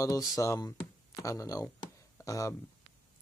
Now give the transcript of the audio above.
Some, I don't know,